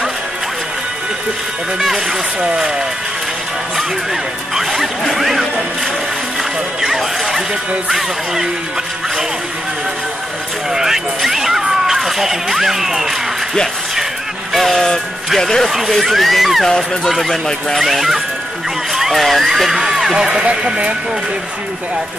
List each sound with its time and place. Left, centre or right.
2.4 s speech: centre
3.7 s speech: centre
10.7 s speech: centre
14.5 s speech: centre
16.6 s speech: centre
17.7 s speech: centre